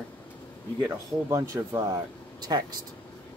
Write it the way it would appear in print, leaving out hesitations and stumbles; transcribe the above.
You get a whole bunch of text.